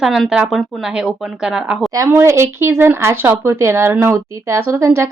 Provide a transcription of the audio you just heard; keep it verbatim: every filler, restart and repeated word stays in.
नंतर आपण पुन्हा हे ओपन करणार आहोत. त्यामुळे एकही जण आज शॉपवरती येणार नव्हती. त्यासुद्धा त्यांच्या.